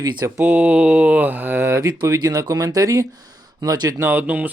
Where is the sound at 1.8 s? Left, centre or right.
Right.